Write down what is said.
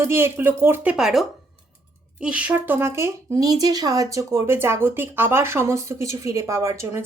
যদি এগুলো করতে পারো, ঈশ্বর তোমাকে নিজে সাহায্য করবে জাগতিক আবার সমস্ত কিছু ফিরে পাওয়ার জন্য।